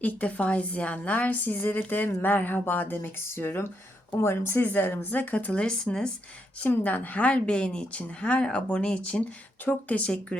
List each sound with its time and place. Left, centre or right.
0.0 s a woman's voice: left
4.6 s a woman's voice: left
5.5 s speech: centre
6.6 s a woman's voice: left